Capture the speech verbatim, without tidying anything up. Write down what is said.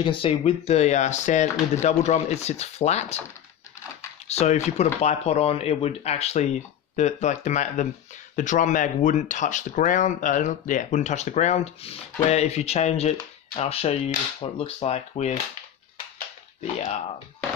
You can see with the uh, sand, with the double drum, it sits flat. So if you put a bipod on, it would actually, the like the the, the drum mag wouldn't touch the ground. Uh, yeah, wouldn't touch the ground. Where if you change it, I'll show you what it looks like with the uh,